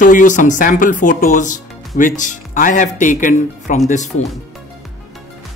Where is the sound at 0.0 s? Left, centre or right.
Left.